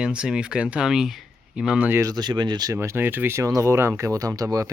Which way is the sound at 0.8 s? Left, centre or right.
Centre.